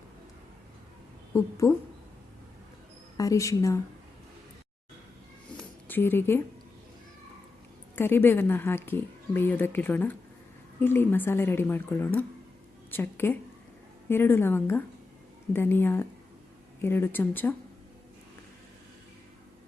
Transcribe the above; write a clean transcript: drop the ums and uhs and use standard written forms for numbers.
ಉಪ್ಪು, ಅರಿಶಿಣ, ಜೀರಿಗೆ, ಕರಿಬೇವನ್ನು ಹಾಕಿ ಬೇಯೋದಕ್ಕಿಡೋಣ. ಇಲ್ಲಿ ಮಸಾಲೆ ರೆಡಿ ಮಾಡ್ಕೊಳ್ಳೋಣ. ಚಕ್ಕೆ 2 ಲವಂಗ, ಧನಿಯಾ 2 ಚಮಚ.